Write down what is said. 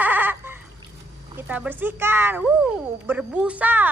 Kita bersihkan. Berbusa.